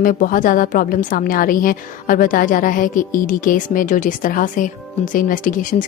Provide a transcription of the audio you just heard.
में बहुत ज़्यादा प्रॉब्लम सामने आ रही हैं और बताया जा रहा है कि ईडी केस में जो जिस तरह से उनसे इन्वेस्टिगेशन।